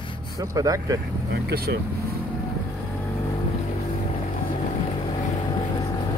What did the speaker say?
Super, danke. Dankeschön.